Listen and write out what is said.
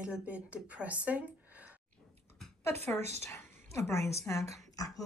A little bit depressing. But first, a brain snack, apple.